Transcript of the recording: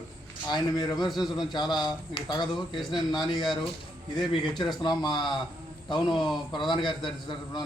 ఆయన మీరు విమర్శించడం చాలా మీకు తగదు. కేశినేని నాని గారు, ఇదే మీకు హెచ్చరిస్తున్నాం మా టౌను ప్రధాన గారి తరఫున.